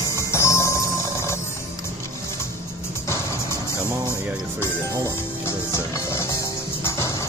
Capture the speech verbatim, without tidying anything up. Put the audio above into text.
Come on, you gotta get three of them. Hold on. We'll go to seventy-five.